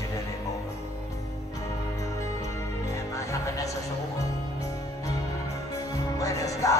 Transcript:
Anymore. And my happiness is over. When the sky.